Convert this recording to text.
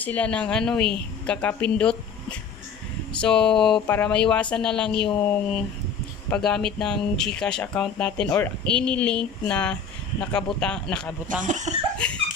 Sila ng ano eh, kakapindot. So, para maiwasan na lang yung paggamit ng GCash account natin or any link na nakabutang.